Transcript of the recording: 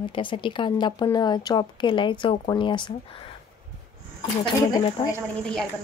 त्यासाठी कांदा पण चॉप केला आहे चौकोनी असा. याच्यामध्ये मी आता याच्यामध्ये मी दही ॲड.